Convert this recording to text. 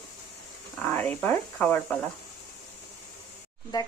আর এবার খাওয়ার পালা। দেখো।